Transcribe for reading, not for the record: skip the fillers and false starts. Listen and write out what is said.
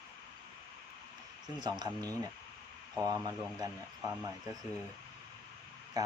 ซึ่งสองคำนี้เนี่ย พอมารวมกันเนี่ยความหมายก็คือ